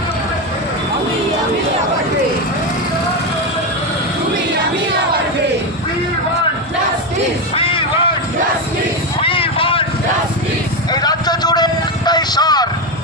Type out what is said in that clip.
এই রাজ্য জুড়ে একটাই স্বর।